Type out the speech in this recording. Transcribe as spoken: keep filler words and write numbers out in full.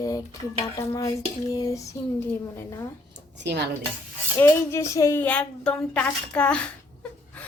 কি বাটা মাছ দিয়ে সিম দিয়ে মনে না, সিম আলু দিয়ে। এই যে সেই একদম টাটকা।